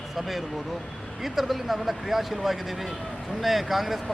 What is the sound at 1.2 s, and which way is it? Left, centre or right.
Speech, centre.